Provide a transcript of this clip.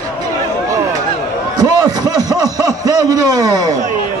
Kako dobro!